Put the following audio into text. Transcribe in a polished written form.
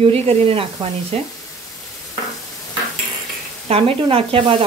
Puree કરીને નાખવાની છે. ટામેટું નાખ્યા બાદ.